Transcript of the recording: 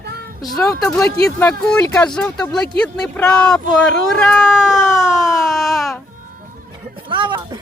Жовто-блакитна кулька, жовто-блакитний прапор. Ура! Слава!